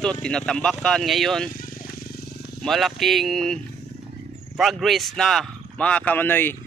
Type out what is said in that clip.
Ito, tinatambakan ngayon. Malaking progress na mga kamanoy.